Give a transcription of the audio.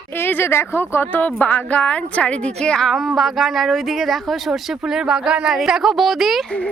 এই যে দেখো কত বাগান, চারিদিকে আম বাগান, আর ওইদিকে দেখো সর্ষে ফুলের বাগান। আর দেখো বৌদি।